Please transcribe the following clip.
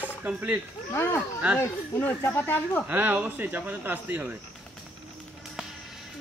Complete. না, কোনো চাপাতে আসবো? হ্যাঁ অবশ্যই, চাপাতে তো আসতেই হবে।